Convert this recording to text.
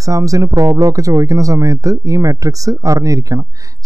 എക്സാംസിന് problem ഒക്കെ ചോദിക്കുന്ന സമയത്ത് ഈ മെട്രിക്സ് അറിഞ്ഞിരിക്കണം.